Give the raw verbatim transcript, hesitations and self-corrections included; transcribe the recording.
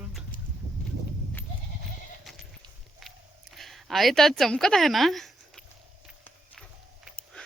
आई तर चमकत आहे ना.